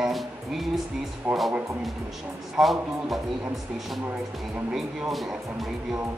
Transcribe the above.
And we use these for our communications. How do the AM station works, the AM radio, the FM radio?